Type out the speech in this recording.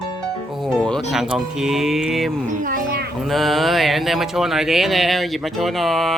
โอ้โห รถถังของคิม ของเนยเนยมาโชว์หน่อยเด้เนยหยิบมาโชว์หน่อย